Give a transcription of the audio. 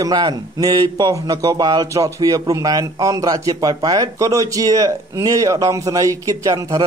ចម្រើន នាយប៉ុស្តិ៍នគរបាលច្រកទ្វារព្រំដែនអន្តរជាតិប៉ោយប៉ែត ក៏ដូចជានាយឧត្តមសេនីយ៍គៀតច័ន្ទថារិ។